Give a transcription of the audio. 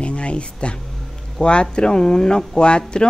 Ahí está. 4, 1, 4.